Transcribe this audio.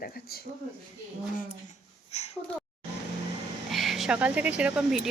দেখাচ্ছি। সকাল থেকে সেরকম ভিডিও।